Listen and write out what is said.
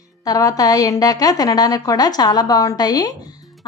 తర్వాత ఎండాక తినడానికి కూడా చాలా బాగుంటాయి.